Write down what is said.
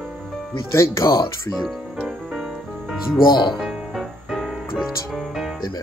We thank God for you. You are great. Amen.